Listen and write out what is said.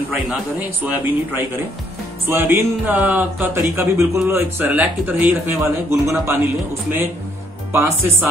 Try ना करें, soybean ही try करें। सोयाबीन का तरीका भी बिल्कुल एक सेरेलैक की तरह ही रखने वाले हैं। गुनगुना पानी लें, उसमें 5 से